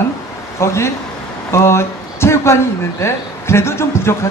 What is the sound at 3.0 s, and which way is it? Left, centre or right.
A woman's voice, left.